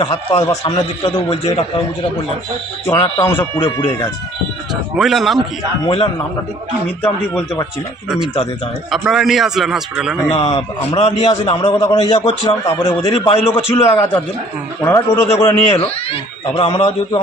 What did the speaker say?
হাত পা বা সামনের দিকটাতেও বলছে ডাক্তারবাবু যেটা বললেন যে অনেকটা অংশ পুড়ে পুড়ে গেছে। মহিলার নাম কি? মহিলার নামটা ঠিক কি মিদ্যা আমি ঠিক বলতে পারছি না, কিন্তু মিদ্যা দিতে হয়। আপনারা নিয়ে আসলেন হসপিটালে? না, আমরা নিয়ে আসি না, আমরা কোথাও কোনো ইয়া করছিলাম, তারপরে ওদেরই বাড়ির লোক ছিল এক আধ চারজন, ওনারা টোটোতে করে নিয়ে এলো। তারপরে আমরা যেহেতু।